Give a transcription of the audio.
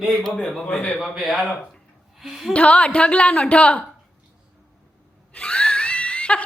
બે બબે બબે. બબે બબે, હાલો. ઢ, ઢગલાનો ઢ.